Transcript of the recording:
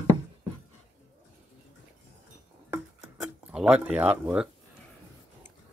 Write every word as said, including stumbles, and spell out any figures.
I like the artwork.